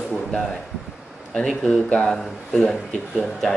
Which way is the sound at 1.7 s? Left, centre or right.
Centre.